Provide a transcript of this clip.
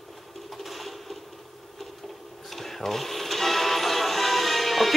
Some health. Okay.